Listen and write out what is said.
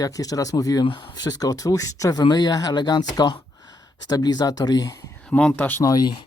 Jak jeszcze raz mówiłem, wszystko otłuszczę, wymyję elegancko, stabilizator i montaż, no i